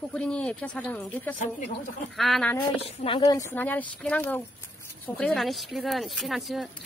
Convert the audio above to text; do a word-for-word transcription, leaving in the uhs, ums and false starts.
फुख्रिनि पियास हादों, बे पियासखौ हानानै सुनांगोन, सुनानै आरो सिफ्लेनांगौ, संख्रि होनानै सिफ्लेगोन, सिफ्लेनानैसो।